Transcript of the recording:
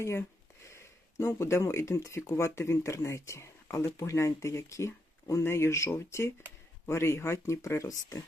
Ну, будемо ідентифікувати в інтернеті. Але погляньте, які у неї жовті варігатні прирости.